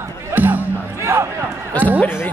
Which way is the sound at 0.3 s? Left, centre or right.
Right.